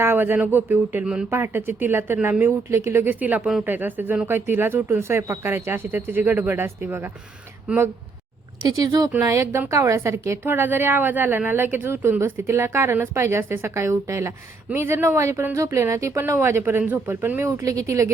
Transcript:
आवाजानं गोपी उठेल म्हणून. पहाटेची तिला तर ना मी उठले की लगेच तिला पण उठायचं असते, जणू काही तिलाच उठून स्वयंपाक करायची अशी तर तिची गडबड असते बघा. मग तिची झोप ना एकदम कावळ्यासारखी आहे. थोडा जरी आवाज आला ना लगेच उठून बसते. तिला कारणच पाहिजे असते सकाळी उठायला. मी जर 9 वाजेपर्यंत झोपले ना, ती पण 9 वाजेपर्यंत झोपल, पण मी उठले की ती लगेच.